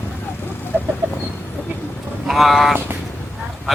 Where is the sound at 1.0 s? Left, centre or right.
Right.